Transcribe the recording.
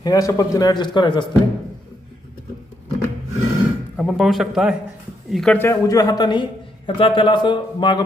हे अशा पद्धतीने ॲडजस्ट करायचं असतं. आपण पाहू शकता, इकडच्या उजव्या हाताने ह्या जात्याला असं मागं.